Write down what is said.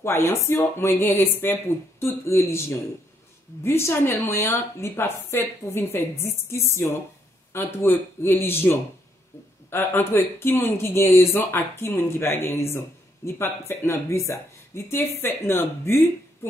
Kwayans yo, mwen gen respè pou tout relijyon yo. Bi chanèl mwen an, li pat fèt pou vin fè diskisyon antre relijyon, antre ki moun ki gen rezon ak ki moun ki pa gen rezon. Li pat fèt nan bi sa. Li te fèt nan bi pou.